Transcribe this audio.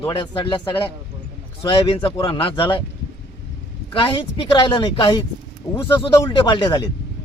दोड्यात सडल्या सगळ्या, सोयाबीनचा पुरा नाश झालाय, काहीच पीक राहिलं नाही, काहीच. ऊस सुद्धा उलटे पालटे झालेत.